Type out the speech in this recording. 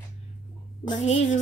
But he's